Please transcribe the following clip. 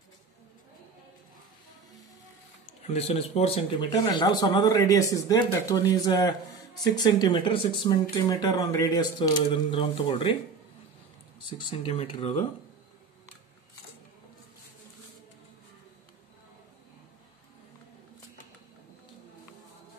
And this one is 4 centimeter, and also another radius is there, that one is 6 centimeter. 6 centimeter on radius ಇದನ್ನ ಒಂದು ತಗೊಳ್ರಿ, 6 centimeter ಇರೋದು.